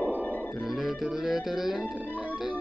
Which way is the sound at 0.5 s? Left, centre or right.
Centre.